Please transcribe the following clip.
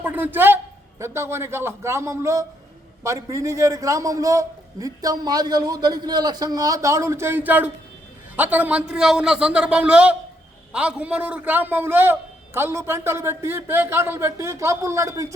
నుంచే పెద్దగోని గ్రామంలో మరి బీనిగేరి గ్రామంలో నిత్యం మాదిగలు దళితులే లక్ష్యంగా దాడులు చేయించాడు. అతను మంత్రిగా ఉన్న సందర్భంలో ఆ గుమ్మనూరు గ్రామంలో కళ్ళు పెంటలు పెట్టి, పేకాటలు పెట్టి, క్లబ్బులు నడిపించి.